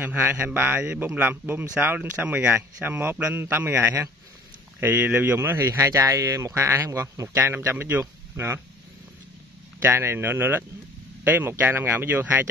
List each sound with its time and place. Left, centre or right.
0.0 s speech: right
5.9 s speech: right
7.3 s speech: right
9.8 s speech: right